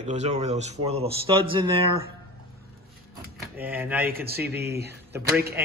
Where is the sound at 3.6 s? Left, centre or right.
Centre.